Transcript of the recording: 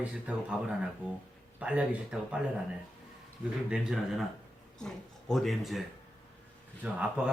싫다고 밥을 안 하고 빨래하기 싫다고 빨래를 안 해. 근데 그럼 냄새 나잖아. 네. 어, 냄새. 그죠? 아빠가.